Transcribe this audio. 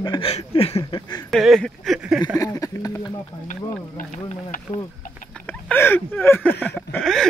Ma pai bo, rang roi mana ko.